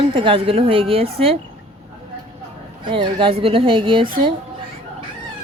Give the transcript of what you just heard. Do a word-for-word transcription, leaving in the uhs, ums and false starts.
তো গাছগুলো হয়ে গিয়েছে, হ্যাঁ গাছগুলো হয়ে গিয়েছে।